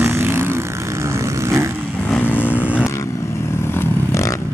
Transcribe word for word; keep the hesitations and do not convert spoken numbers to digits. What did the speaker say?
(no speech)